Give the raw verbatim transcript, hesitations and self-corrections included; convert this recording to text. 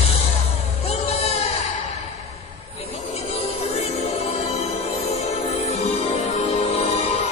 Come back! I hope you know what you're in for.